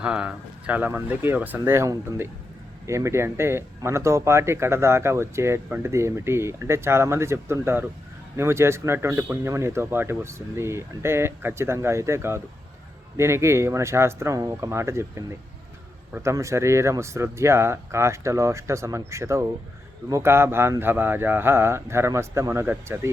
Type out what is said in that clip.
చాలామందికి ఒక సందేహం ఉంటుంది. ఏమిటి అంటే, మనతో పాటి కడదాకా వచ్చేటువంటిది ఏమిటి అంటే, చాలామంది చెప్తుంటారు నువ్వు చేసుకున్నటువంటి పుణ్యము నీతో పాటు వస్తుంది అంటే ఖచ్చితంగా అయితే కాదు. దీనికి మన శాస్త్రం ఒక మాట చెప్పింది. వృతం శరీరముసృజ్య కాష్టలోష్ట సమక్షితౌ విముఖా బాంధవాజాః ధర్మస్థమనుగచ్చతి.